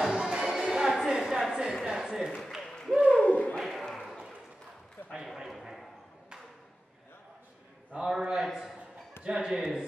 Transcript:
That's it, that's it, that's it. Woo! Fire. Fire, fire, fire. All right, judges.